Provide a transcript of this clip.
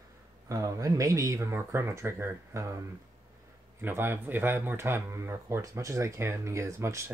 And maybe even more Chrono Trigger. You know, if I have more time, I'm gonna record as much as I can and get as much